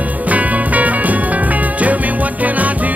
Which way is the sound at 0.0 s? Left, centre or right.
Right.